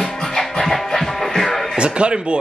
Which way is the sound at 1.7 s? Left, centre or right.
Right.